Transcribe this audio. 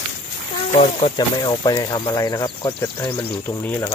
ก็จะไม่เอาไปทำอะไรนะครับ ก็จะให้มันอยู่ตรงนี้แหละครับ